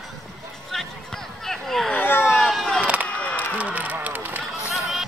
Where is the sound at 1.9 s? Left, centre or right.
Left.